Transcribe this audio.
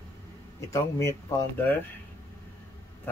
Itong milk powder.